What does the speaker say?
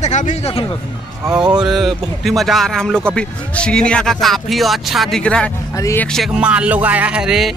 और बहुत ही मजा आ रहा है हम लोग अभी। सीन यहाँ का काफी अच्छा दिख रहा है। अरे एक से एक माल लोग आया है रे।